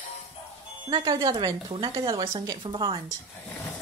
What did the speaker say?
Now go the other end, Paul. Now go the other way so I can get from behind.